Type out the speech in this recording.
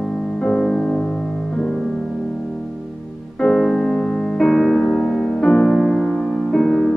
(no speech)